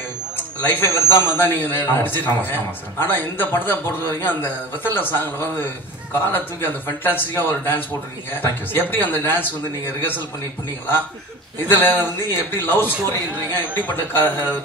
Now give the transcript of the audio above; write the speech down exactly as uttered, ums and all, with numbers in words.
லைஃபே வெறுத்தாம தான் நீங்க ந- நடிச்சிருக்கீங்க. ஆமா, ஆமா சார். ஆனா இந்த படத்தை பொறுத்த வரைக்கும் அந்த வெத்தலை சாங்ல வந்து காலை தூக்கி அந்த ஃபென்டாஸ்டிக்கா ஒரு டான்ஸ் போட்டிருக்கீங்க. Thank you, sir. எப்படி அந்த டான்ஸ் வந்து நீங்க ரிஹர்சல் பண்ணி பண்ணீங்களா? இதுல வந்து எப்படி லவ் ஸ்டோரின்றீங்க, எப்படிப்பட்ட க-